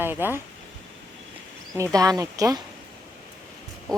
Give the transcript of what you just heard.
ಇದೆ ನಿಧಾನಕ್ಕೆ.